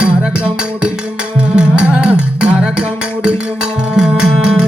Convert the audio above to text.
மறக்க முடியுமா? மறக்க முடியுமா?